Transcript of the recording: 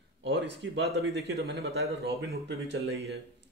और इसकी बात अभी देखिए तो मैंने बताया था रॉबिनहुड पे भी चल रही है।